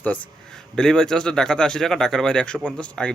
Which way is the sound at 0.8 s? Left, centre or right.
Centre.